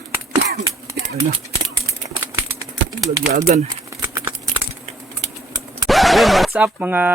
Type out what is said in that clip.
Ayun na. Laglagan. Ayun, what's up mga